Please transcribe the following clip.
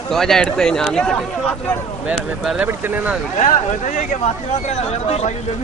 സോജ എടുത്ത് ഞാൻ നിൽക്കട്ടെ, വെറുതെ പിടിച്ചിട്ടുണ്ടെന്നാ.